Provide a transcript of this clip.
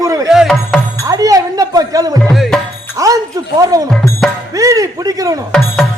அடிய விண்ணப்பம் கேளுங்க. ஆன்சு போடுறவனும் பீடி பிடிக்கிறவனும்.